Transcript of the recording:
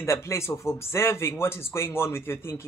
In the place of observing what is going on with your thinking.